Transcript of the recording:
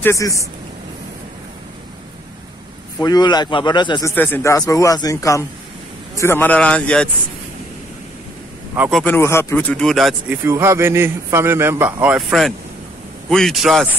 Purchases for you, like my brothers and sisters in diaspora who hasn't come to the motherland yet. Our company will help you to do that. If you have any family member or a friend who you trust.